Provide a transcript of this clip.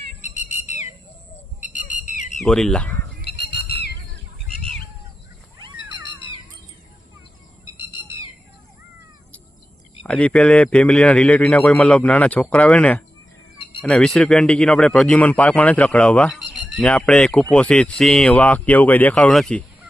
ગોરિલ્લા. આજે પેલે ફેમિલીના રિલેટિવના કોઈ મતલબ નાના છોકરા હોય ને, અને 20 રૂપિયાની ટિકિટ આપણે પ્રદ્યુમન પાર્કમાં નથી રખડાવવા ને આપણે કુપોષિત સિંહ, વાઘ કે એવું કંઈ દેખાડવું નથી.